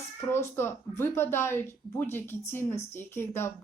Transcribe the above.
Просто випадають будь-які цінності, яких дав.